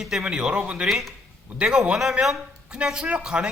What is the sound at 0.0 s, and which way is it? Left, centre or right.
Speech, centre.